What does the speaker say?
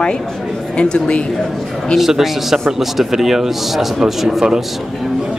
Swipe and delete any So there's a separate list of videos as opposed to photos?